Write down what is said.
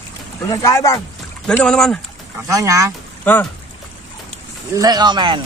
Udah saya, Bang. Jadi teman-teman, Rasanya. Nah, Like, komen.